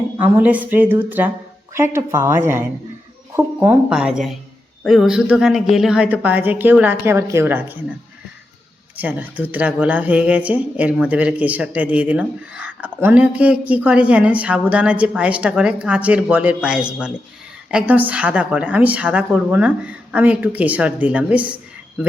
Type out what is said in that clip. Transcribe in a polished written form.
আমুলের spray দুধটা খুব একটা পাওয়া যায় না, খুব কম পাওয়া যায়। ওই ওষুধ দোকানে গেলে হয়তো পাওয়া যায়, কেউ রাখে আবার কেউ রাখে না। চলো দুধটা গোলা হয়ে গেছে, এর মধ্যে এবারে কেশরটা দিয়ে দিলাম। অনেকে কী করে জানেন, সাবুদানার যে পায়েসটা করে কাঁচের বলের পায়েস বলে, একদম সাদা করে। আমি সাদা করব না, আমি একটু কেশর দিলাম, বেশ।